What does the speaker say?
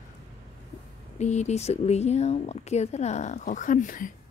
Đi xử lý bọn kia rất là khó khăn.